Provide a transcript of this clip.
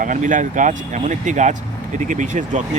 বাগানবিলাস গাছ এমন একটি গাছ, এটিকে বিশেষ যত্নে।